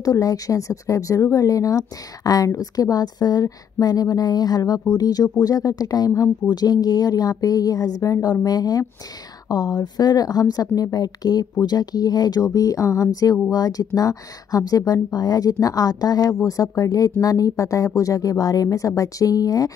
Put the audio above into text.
तो like share subscribe ज़रूर कर लेना। एंड उसके बाद फिर मैंने बनाए हलवा पूरी, जो पूजा करते टाइम हम पूजेंगे। और यहाँ पे ये हस्बैंड और मैं हैं। और फिर हम सब ने बैठ के पूजा की है, जो भी हमसे हुआ, जितना हमसे बन पाया, जितना आता है वो सब कर लिया। इतना नहीं पता है पूजा के बारे में, सब बच्चे ही हैं।